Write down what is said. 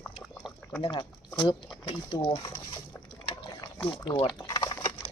เพิ่นนะคะ ปึ๊บ ผักอีตู่ ลูกโดด